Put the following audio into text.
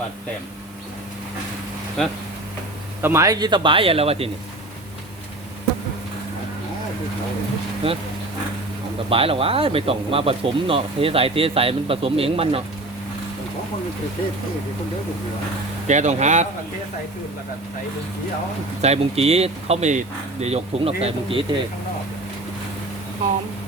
แต้ม ฮะ สมัยยี่สบายอย่างไรวะทีนี้ ฮะ สบายแล้ววะไม่ต้องมาผสมเนาะเทใส่เทใส่มันผสมเองมันเนาะ ของคนเทศเทศคนเดียวก็หัว แกต้องหา เทใส่พื้นแล้วก็ใส่บุงจีเอา ใส่บุงจีเขาไม่เดี๋ยวยกถุงหรอกใส่บุงจีเท ข้างนอก หอม